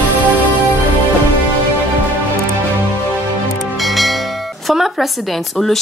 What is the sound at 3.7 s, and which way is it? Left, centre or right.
Music, centre.